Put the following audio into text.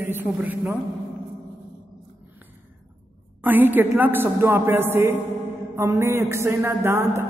40મો પ્રશ્ન, અહીં કેટલાક શબ્દો આપ્યા છે. અમને અક્ષયના દાંત.